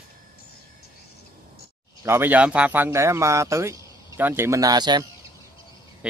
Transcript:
Rồi bây giờ em pha phân để em tưới cho anh chị mình xem. Thì